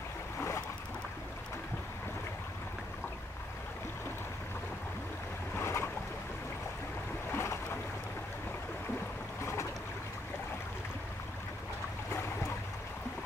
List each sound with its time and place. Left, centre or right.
5.6 s boat: left
7.2 s boat: left
9.4 s boat: left